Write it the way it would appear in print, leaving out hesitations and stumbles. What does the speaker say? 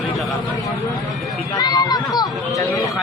लगाता हूँ। टीका लगाओगे ना।